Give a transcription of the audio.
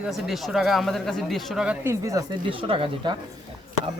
আছে 150 টাকা, আমাদের কাছে 150 টাকা 3 পিস আছে, 150 টাকা যেটা।